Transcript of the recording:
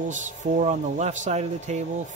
4 on the left side of the table,